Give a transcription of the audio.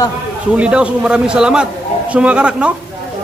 Suli daw, so maraming salamat. So mga karak, no?